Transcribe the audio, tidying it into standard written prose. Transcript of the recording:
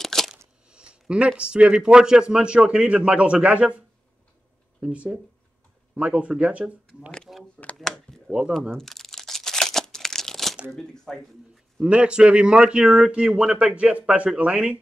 Next, we have a Portraits Montreal Canadiens, Michael Sergachev. Can you see it? Michael Sergachev. Michael Sergachev. Well done, man. You're a bit excited. Next, we have a marquee rookie Winnipeg Jets, Patrick Laine.